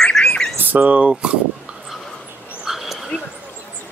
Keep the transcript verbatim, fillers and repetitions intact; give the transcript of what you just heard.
So.